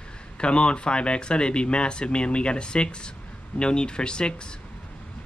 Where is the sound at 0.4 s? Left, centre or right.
Left.